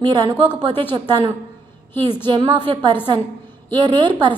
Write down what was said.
మీరు అనుకోకపోతే చెప్తాను. He's gem of a person, a rare person.